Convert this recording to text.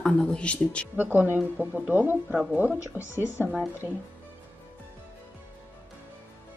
Аналогічним чином виконуємо побудову праворуч осі симетрії.